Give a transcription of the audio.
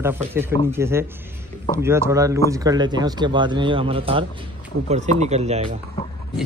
फटाफट से इसको नीचे से जो है थोड़ा लूज कर लेते हैं, उसके बाद में ये हमारा तार ऊपर से निकल जाएगा।